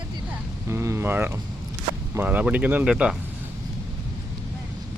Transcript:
മഴ പിടിക്കുന്നുണ്ട് കേട്ടോ.